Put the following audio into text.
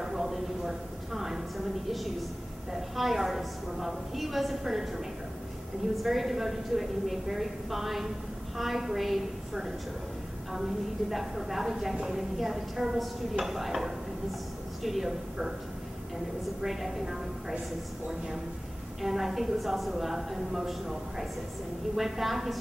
World in New York at the time, and some of the issues that high artists were involved with. He was a furniture maker, and he was very devoted to it. He made very fine, high-grade furniture. And he did that for about a decade, and he had a terrible studio fire, and his studio burnt, and it was a great economic crisis for him. And I think it was also an emotional crisis. And he went back, he